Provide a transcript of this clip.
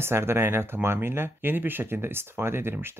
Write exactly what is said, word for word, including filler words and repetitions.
Əsərdə rənglər tamamilə yeni bir şəkildə istifadə edilmişdir.